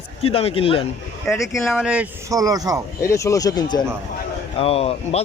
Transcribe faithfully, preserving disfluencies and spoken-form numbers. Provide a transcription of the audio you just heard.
কি দামে কিনলেন? এটি কিনলাম মানে ষোলোশো। এটা ষোলোশো কিনছেন। ও।